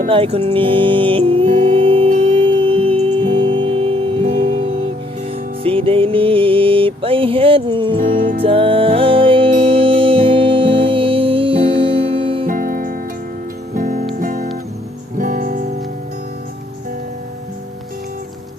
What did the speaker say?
อ้ายคนนี้ สิได้ลี้ไปเฮ็ดใจ